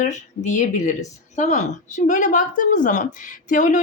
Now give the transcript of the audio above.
Diyebiliriz. Tamam mı? Şimdi böyle baktığımız zaman teoloji